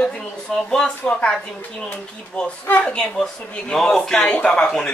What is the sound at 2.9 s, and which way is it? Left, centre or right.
Speech, centre.